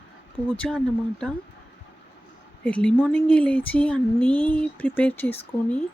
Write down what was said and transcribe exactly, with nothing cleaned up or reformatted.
పూజ అన్నమాట. ఎర్లీ మార్నింగే లేచి అన్నీ ప్రిపేర్ చేసుకొని.